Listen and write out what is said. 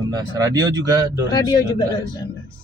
Radio juga 2019. Radio juga 2019.